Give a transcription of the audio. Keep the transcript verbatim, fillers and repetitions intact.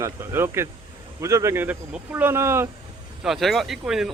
놨죠. 이렇게 구조 변경됐고, 머플러는 자, 제가 입고 있는.